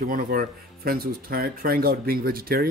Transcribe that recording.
To one of our friends who's trying out being vegetarian.